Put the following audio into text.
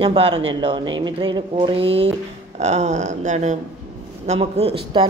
ഞാൻ പറഞ്ഞല്ലോ, നെയ്മിത്രയിൽ കുറേ എന്താണ് നമുക്ക് സ്ഥലം.